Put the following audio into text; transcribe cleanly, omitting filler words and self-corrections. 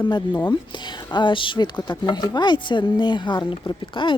Дно швидко так нагрівається, не гарно пропікає.